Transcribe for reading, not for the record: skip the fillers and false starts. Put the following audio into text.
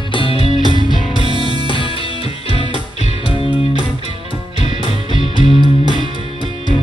(no speech)